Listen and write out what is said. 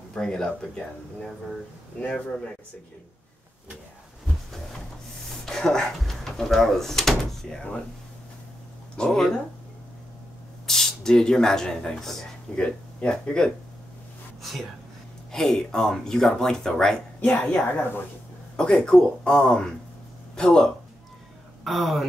Bring it up again. Never, never Mexican. Yeah. Well, that was, yeah. What? Did you hear that? Dude, you're imagining things. Okay. You're good. Yeah, you're good. Yeah. Hey, you got a blanket though, right? Yeah, I got a blanket. Okay, cool. Pillow. Oh,